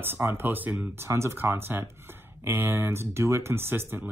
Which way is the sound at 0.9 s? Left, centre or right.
Right.